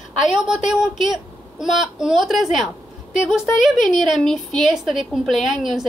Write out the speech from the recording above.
Aí eu botei um aqui, um outro exemplo. "Te gustaría venir a mi fiesta de cumpleaños?